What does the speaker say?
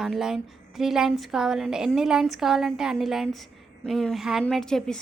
One line, three lines కావాలంటే, ఎన్ని lines కావాలంటే అన్ని లైన్స్ మేము హ్యాండ్మేడ్ చేపిస్తాం.